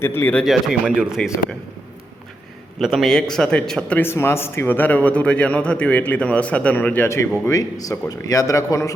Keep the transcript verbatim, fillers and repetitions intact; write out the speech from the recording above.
તેટલી રજા છે એ મંજૂર થઈ શકે. એટલે તમે એક સાથે છત્રીસ માસથી વધારે વધુ રજા ન થતી હોય એટલી તમે અસાધારણ રજા છે એ ભોગવી શકો છો. યાદ રાખવાનું.